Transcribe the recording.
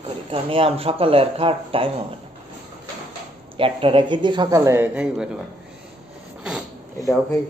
করি, কারণ এই আম সকালে আর খাওয়ার টাইম হবে না। একটা রেখে দিই, সকালে খাই পারবে, এটাও খাই।